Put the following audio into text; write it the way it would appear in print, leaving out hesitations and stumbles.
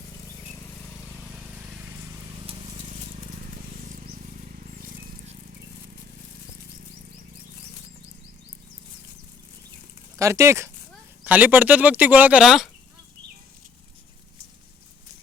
कार्तिक, खाली पडतात बघ, ती गोळा करा.